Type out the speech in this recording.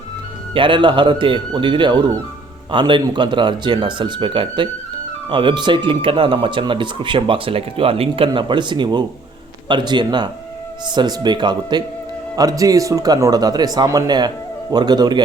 ಯಾರೆಲ್ಲ ಅರ್ಹತೆ ಹೊಂದಿದರೆ ಅವರು ಆನ್ಲೈನ್ ಮುಖಾಂತರ ಅರ್ಜಿಯನ್ನು ಸಲ್ಲಿಸಬೇಕಾಗುತ್ತೆ. ಆ ವೆಬ್ಸೈಟ್ ಲಿಂಕನ್ನು ನಮ್ಮ ಚಾನಲ್ನ ಡಿಸ್ಕ್ರಿಪ್ಷನ್ ಬಾಕ್ಸಲ್ಲಿ ಹಾಕಿರ್ತೀವಿ. ಆ ಲಿಂಕನ್ನು ಬಳಸಿ ನೀವು ಅರ್ಜಿಯನ್ನು ಸಲ್ಲಿಸಬೇಕಾಗುತ್ತೆ. ಅರ್ಜಿ ಶುಲ್ಕ ನೋಡೋದಾದರೆ, ಸಾಮಾನ್ಯ ವರ್ಗದವರಿಗೆ.